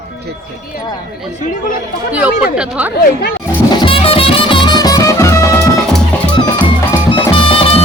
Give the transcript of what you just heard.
তুই ওপরটা ধর।